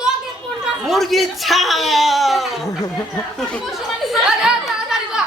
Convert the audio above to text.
মুরগির ছাপ।